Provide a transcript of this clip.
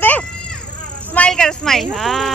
Smile कर, smile.